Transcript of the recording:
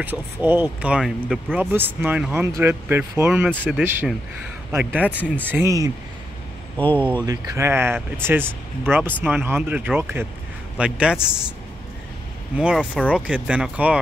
Of all time, the Brabus 900 Performance Edition. Like, that's insane. Holy crap. It says Brabus 900 Rocket. Like, that's more of a rocket than a car.